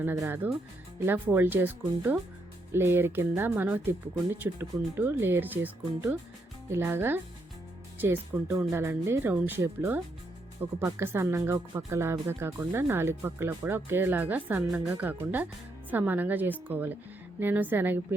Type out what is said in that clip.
అన్నది రాదు. ఇలా ఫోల్డ్ చేసుకుంటూ లేయర్ కింద మనం తిప్పుకుని చుట్టుకుంటూ లేయర్ చేసుకుంటూ ఇలాగా చేసుకుంటూ ఉండాలండి. రౌండ్ షేప్లో ఒక పక్క సన్నంగా ఒక పక్క లావుగా కాకుండా నాలుగు పక్కల కూడా ఒకేలాగా సన్నంగా కాకుండా సమానంగా చేసుకోవాలి. నేను శనగపిండి.